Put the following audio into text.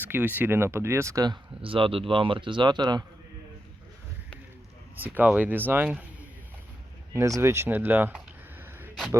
Усилена подвеска, ззаду два амортизатора. Цікавий дизайн, незвичний для.